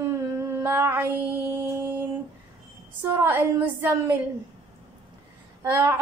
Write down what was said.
معين. Surah Al-Muzammil.